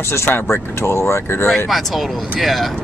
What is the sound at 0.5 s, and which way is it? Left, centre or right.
Speech, left.